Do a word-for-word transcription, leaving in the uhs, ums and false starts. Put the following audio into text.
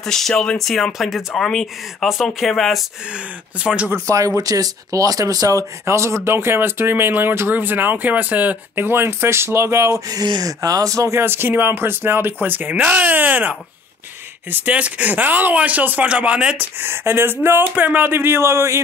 The Sheldon seat on Plankton's army. I also don't care if it has the SpongeBob Could Fly, which is the lost episode. I also don't care if it has three main language groups, and I don't care if it has the Nickelodeon Fish logo. I also don't care if it's Bikini Bottom personality quiz game. No, no, no, no. His disc. I don't know why it shows SpongeBob on it. And there's no Paramount D V D logo.